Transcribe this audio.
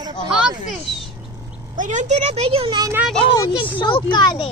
Hogfish. Wait, don't do the video now. They're gonna think look at it.